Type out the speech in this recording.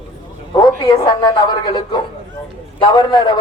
OPS அண்ணன் அவர்களுக்கும் governor.